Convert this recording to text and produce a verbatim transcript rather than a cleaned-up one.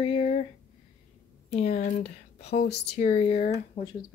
And posterior, which is